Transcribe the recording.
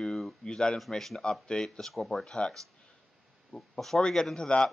Use that information to update the scoreboard text. Before we get into that,